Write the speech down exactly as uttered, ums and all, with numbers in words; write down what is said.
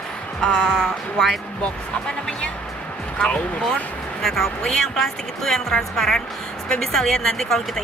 uh, white box, apa namanya? Cupboard, nggak tahu, pokoknya yang plastik itu yang transparan supaya bisa lihat nanti kalau kita.